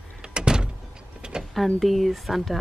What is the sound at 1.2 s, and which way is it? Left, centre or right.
Vehicle, right.